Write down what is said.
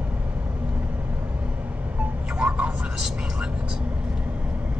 You are over the speed limit.